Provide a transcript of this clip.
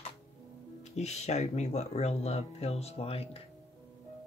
You showed me what real love feels like.